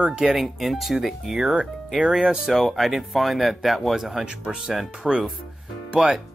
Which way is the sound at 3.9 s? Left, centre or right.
Centre.